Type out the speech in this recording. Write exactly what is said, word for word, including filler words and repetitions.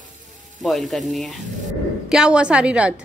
Boil करनी है। क्या हुआ सारी रात?